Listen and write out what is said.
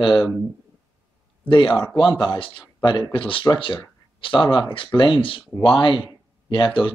They are quantized by the crystal structure. Stargraph explains why you have those